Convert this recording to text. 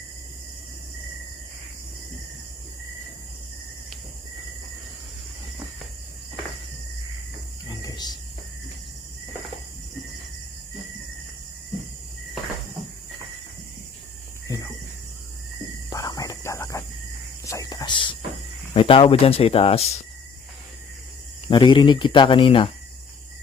Ayan guys. Hello. Parang may naglalakad sa itaas. May tao ba dyan sa itaas? Naririnig kita kanina.